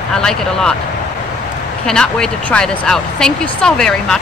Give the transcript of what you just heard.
I like it a lot. Cannot wait to try this out. Thank you so very much.